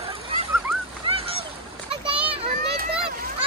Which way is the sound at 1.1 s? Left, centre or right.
Centre.